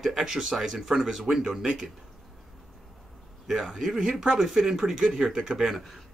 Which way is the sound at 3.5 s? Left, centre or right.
Centre.